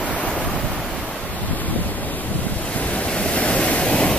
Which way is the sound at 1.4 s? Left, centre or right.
Left.